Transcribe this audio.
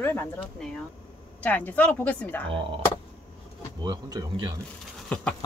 만들었네요. 자, 이제 썰어 보겠습니다. 뭐야, 혼자 연기하네?